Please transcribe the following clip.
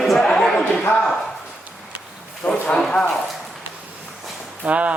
ต้องกินข้าว ต้องทานข้าว อ่า